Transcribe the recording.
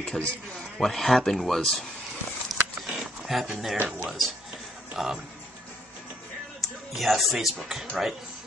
Because what happened there was, you have Facebook, right?